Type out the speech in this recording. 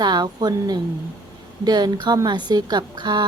สาวคนหนึ่งเดินเข้ามาซื้อกับข้